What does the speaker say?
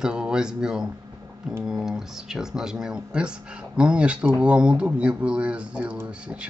Этого возьмем, сейчас нажмем S. Но мне, чтобы вам удобнее было, я сделаю сейчас.